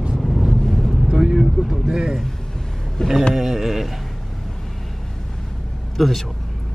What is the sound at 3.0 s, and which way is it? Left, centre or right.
Speech, centre.